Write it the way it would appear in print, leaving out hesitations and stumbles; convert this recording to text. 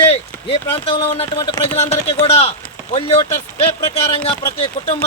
ఈ ప్రాంతంలో ఉన్నటువంటి ప్రజలందరికీ కూడా పొల్యూటర్స్ పే ప్రకారంగా ప్రతి కుటుంబ.